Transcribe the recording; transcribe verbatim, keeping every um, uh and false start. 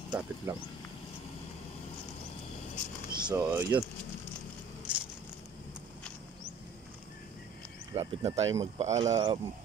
Kapit lang. So, yun. Lapit na tayo magpaalam.